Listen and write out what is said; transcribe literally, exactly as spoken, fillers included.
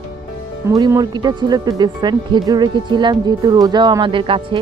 মুড়ি মুরগিটা ছিল একটু ডিফারেন্ট, খেজুর রেখেছিলাম যেহেতু রোজাও আমাদের কাছে।